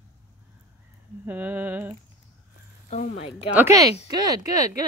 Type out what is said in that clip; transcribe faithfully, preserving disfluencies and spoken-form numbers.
Uh, Oh my gosh. Okay, good, good, good.